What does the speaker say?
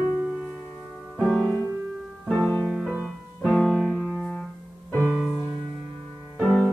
(no speech)